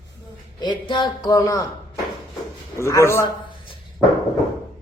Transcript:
এটা কোনা। উজু করছ? আল্লাহ।